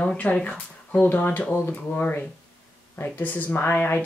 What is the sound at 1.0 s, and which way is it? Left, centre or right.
Speech, left.